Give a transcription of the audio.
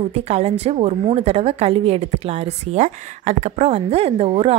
ஊற்றி களைஞ்சு ஒரு 3 தடவை கழுவி எடுத்துக்கலாம் அரிசியை. அதுக்கப்புறம் வந்து இந்த ஒரு